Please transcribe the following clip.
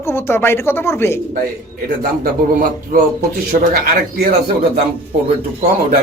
কবুতর ভাই, এটা কত পড়বে? ভাই, এটার দামটা পড়বে মাত্র 2500 টাকা। আরেক পেয়ার আছে, ওটার দাম পড়বে একটু কম, ওটা।